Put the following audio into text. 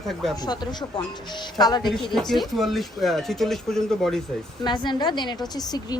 থাকবে আপু। 1750। কালার দেখিয়ে দিচ্ছি। 44, 46 পর্যন্ত body size. Magenta, দেন এটা হচ্ছে সি গ্রিন।